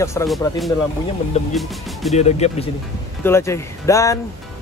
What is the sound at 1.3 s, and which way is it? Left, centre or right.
Speech, centre.